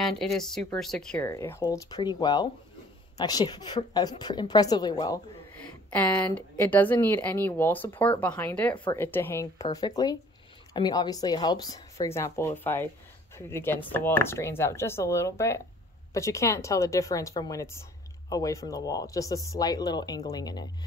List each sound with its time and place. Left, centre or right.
0.0 s speech: centre
1.1 s speech: centre